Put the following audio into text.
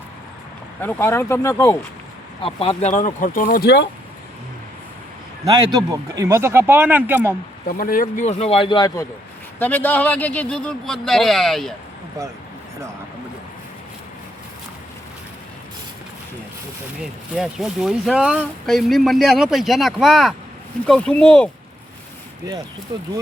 એનું કારણ તમને કહું, આ 5 દાડાનો ખર્ચો ન થયો. ના, એ તો એમાં તો કપાવાના ને કેમ આમ? તમને એક દિવસનો વાયદો આપ્યો હતો. તમે 10 વાગે કીધું તું, 5 દાડે આયા યાર. હેડો, આ બધું. તમે ભેંસો જોઈ છે કઈ એમની મંડ્યા છો પૈસા નાખવા એમ કહું છું હું. ભેંસો તો જોઈ.